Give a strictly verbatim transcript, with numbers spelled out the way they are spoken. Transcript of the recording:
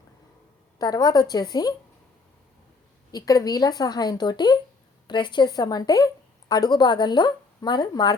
తర్వాత వచ్చేసి ఇక్కడ వీలా సహాయంతో ప్రెస్ చేస్తామంటే అడుగు భాగంలో మనం మార్క్.